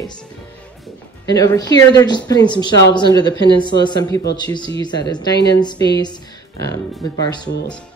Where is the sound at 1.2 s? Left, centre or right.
Centre.